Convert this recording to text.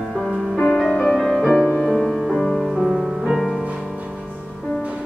(no speech)